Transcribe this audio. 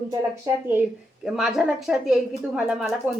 तुमच्या लक्षात येईल, माझ्या लक्षात येईल की तुम्हाला मला कोण.